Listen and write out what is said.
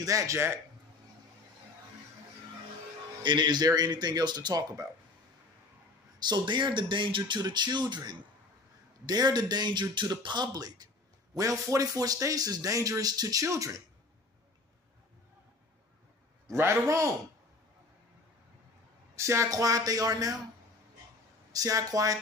That, Jack? And is there anything else to talk about? So they're the danger to the children. They're the danger to the public. Well, 44 states is dangerous to children. Right or wrong. See how quiet they are now? See how quiet